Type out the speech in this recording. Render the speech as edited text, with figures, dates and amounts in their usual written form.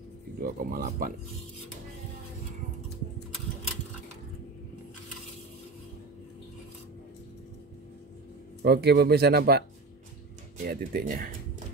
Di 2,8. Oke pemirsa, nampak ya titiknya.